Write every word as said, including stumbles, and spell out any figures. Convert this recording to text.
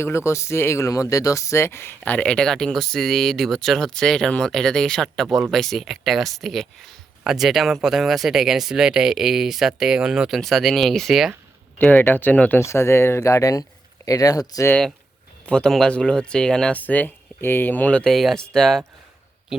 এগুলো করছি, এগুলোর মধ্যে ধরছে। আর এটা কাটিং করছি দুই বছর হচ্ছে, এটার মধ্যে এটা থেকে সাতটা ফল পাইছি একটা গাছ থেকে। আর যেটা আমার প্রথম গাছ এটা এখানে ছিল, এটা এই ছাদ থেকে এখন নতুন ছাদে নিয়ে গেছি। তো এটা হচ্ছে নতুন ছাদের গার্ডেন। এটা হচ্ছে প্রথম গাছগুলো হচ্ছে এখানে আছে। এই মূলত এই গাছটা।